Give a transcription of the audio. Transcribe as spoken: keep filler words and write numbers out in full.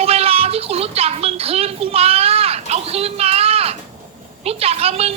เวลาที่กูรู้จักมึงคืนกูมา เอาคืนมา รู้จักกับมึง